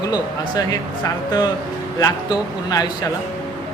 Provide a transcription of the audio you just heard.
जगलो असं हे सार्थ लागतो पूर्ण आयुष्याला.